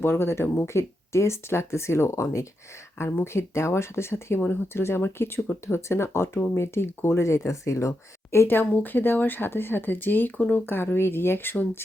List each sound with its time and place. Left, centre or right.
0.0 s speech: left
3.0 s speech: left